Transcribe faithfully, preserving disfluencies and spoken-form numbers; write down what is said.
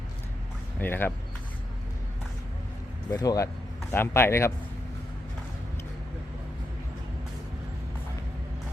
นี่นะครับ เบอร์โทรก็ตามป้ายเลยครับ